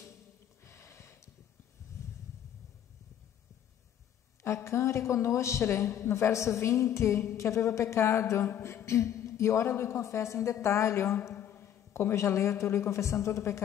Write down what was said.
Acã riconosce no verso 20 che aveva peccato e ora lui confessa in dettaglio, come ho già letto, lui confessando todo o pecado.